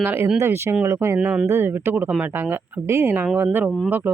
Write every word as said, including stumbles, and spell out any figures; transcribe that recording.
எந்த விஷயங்களுக்கும் என்னை வந்து விட்டு கொடுக்க மாட்டாங்க. அப்படி நாங்கள் வந்து ரொம்ப க்ளோ.